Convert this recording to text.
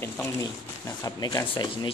เป็นต้องมีนะครับในการใส่ใน